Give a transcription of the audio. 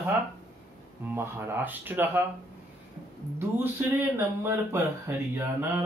रहा? महाराष्ट्र रहा। दूसरे नंबर पर हरियाणा।